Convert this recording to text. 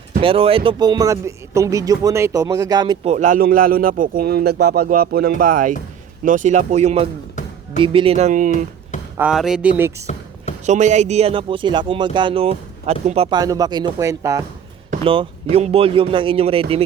Pero ito pong itong video po na ito, magagamit po lalong-lalo na po kung nagpapagawa po ng bahay, no, sila po yung magbibili ng ready mix. So may idea na po sila kung magkano at kung paano ba kinukwenta, no, yung volume ng inyong ready mix.